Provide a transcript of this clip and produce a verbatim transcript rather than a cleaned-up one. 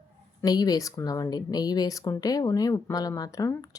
నెయ్యి వేసుకుందామండి. నెయ్యి వేసుకుంటే ఉప్మాలో మాత్రం.